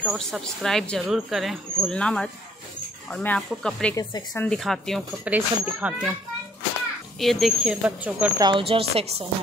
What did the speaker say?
और सब्सक्राइब ज़रूर करें, भूलना मत। और मैं आपको कपड़े के सेक्शन दिखाती हूँ, कपड़े सब दिखाती हूँ। ये देखिए बच्चों का ट्राउज़र सेक्शन है।